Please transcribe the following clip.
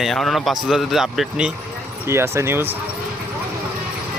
এখন আমরা বাসুদাতে আপডেট নিই কি আছে নিউজ।